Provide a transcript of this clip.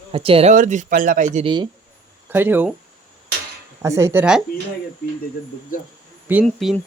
हा चेहऱ्यावर दिस पडला पाहिजे रे. खय ठेवू असं इथं राहील. पिन आहे का पिन त्याच्यात बघ जा. Pin pin.